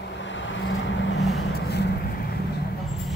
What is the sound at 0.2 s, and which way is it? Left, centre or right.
Vehicle, left.